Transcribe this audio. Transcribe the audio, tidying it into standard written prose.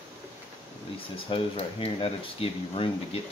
Release this hose right here, and that'll just give you room to get